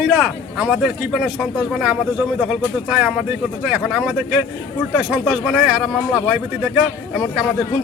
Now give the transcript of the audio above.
আমাদের কি বানায় সন্ত্রাস বানায়, আমাদের জমি দখল করতে চায়, আমাদের করতে চায়। এখন আমাদেরকে উল্টা সন্ত্রাস বানায়, এরা মামলা ভয়ভীতি দেখে এমনকি আমাদের খুন।